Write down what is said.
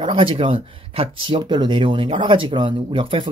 여러 가지 그런 각 지역별로 내려오는 여러 가지 그런 우리 역사 속에.